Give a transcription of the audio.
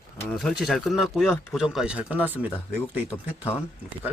설치 잘 끝났고요. 보정까지 잘 끝났습니다. 왜곡돼 있던 패턴 이렇게.